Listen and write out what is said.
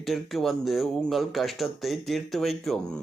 வீட்டிற்கு வந்து உங்கள் கஷ்டத்தை தீர்த்து வைக்கும்.